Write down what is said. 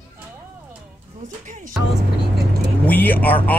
Oh. Those are kind of That was pretty good. We are